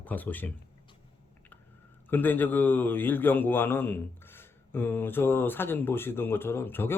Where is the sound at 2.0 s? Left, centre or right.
Centre.